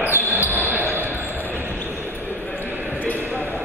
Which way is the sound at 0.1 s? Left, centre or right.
Right.